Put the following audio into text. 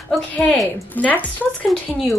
Okay, next let's continue